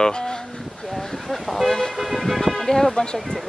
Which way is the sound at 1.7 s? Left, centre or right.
Centre.